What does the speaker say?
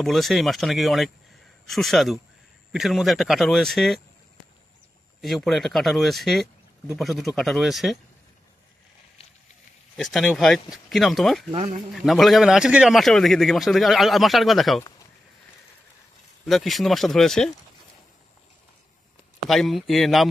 বলেছে এই মাছটা নাকি অনেক সুস্বাদু। পিঠের মধ্যে একটা কাঁটা রয়েছে, এই যে উপরে একটা কাঁটা রয়েছে, দুপাশে দুটো কাঁটা রয়েছে। স্থানীয় ভাই, কি নাম তোমার? না না না বলা যাবে না। আচ্ছা ঠিক আছে, মাছটা দেখি, দেখি মাছটা দেখি, আর মাছটা আরেকবার দেখাও। দেখ কি সুন্দর মাছটা ধরেছে ভাই। এ নাম।